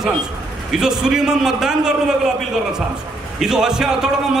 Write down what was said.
चाहन्छु। हिजो सूर्यमा मतदान गर्नुभएकोलाई अपिल गर्न चाहन्छु। हिजो हँसिया हथौडामा।